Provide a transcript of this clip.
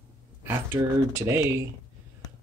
After today,